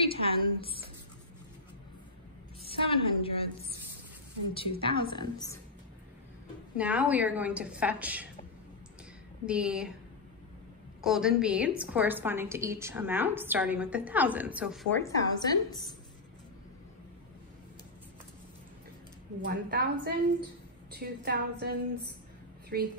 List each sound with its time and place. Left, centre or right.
0.0 s a woman's voice: centre
2.6 s a woman's voice: centre
4.6 s a woman's voice: centre
6.8 s a woman's voice: centre
9.5 s a woman's voice: centre
11.0 s a woman's voice: centre
19.4 s a woman's voice: right